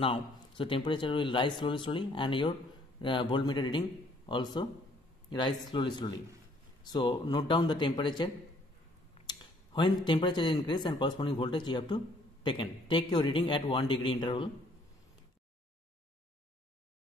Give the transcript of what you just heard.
Now, so temperature will rise slowly slowly and your voltmeter reading also rise slowly slowly. So note down the temperature. When temperature increase and corresponding voltage you have to taken. Take your reading at 1 degree interval.